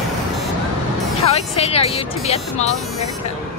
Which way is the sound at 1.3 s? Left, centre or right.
Centre.